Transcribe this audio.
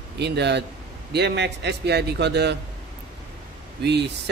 In the DMX SPI decoder, we